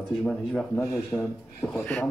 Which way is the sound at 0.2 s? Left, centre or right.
Centre.